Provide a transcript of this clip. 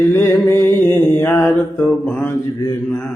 ছেলে মেয়ে আর তো বাঁচবে না।